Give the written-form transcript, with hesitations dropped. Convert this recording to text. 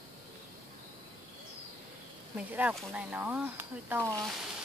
Mình sẽ đào củ này nó hơi to.